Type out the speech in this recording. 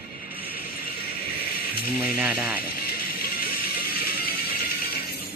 ไม่น่าได้